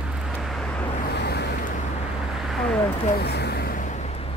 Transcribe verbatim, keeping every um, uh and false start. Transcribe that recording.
All right, guys.